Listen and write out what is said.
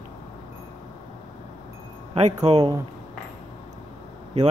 Hi, Cole. You